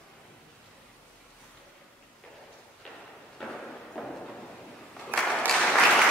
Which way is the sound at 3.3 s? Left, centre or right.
Centre.